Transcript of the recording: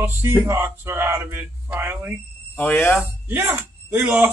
Seahawks are out of it finally. Oh, yeah? Yeah, they lost.